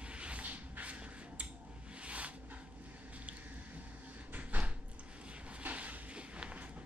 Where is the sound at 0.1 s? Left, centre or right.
Right.